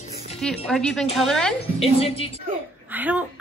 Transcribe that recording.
Have you been coloring? It's empty. I don't.